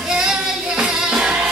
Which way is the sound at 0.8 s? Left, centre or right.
Centre.